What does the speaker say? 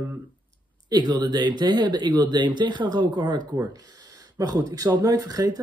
Ik wilde DMT hebben, ik wilde DMT gaan roken hardcore. Maar goed, ik zal het nooit vergeten.